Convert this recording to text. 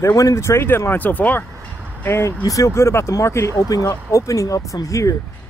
They're winning the trade deadline so far. And you feel good about the market opening up from here.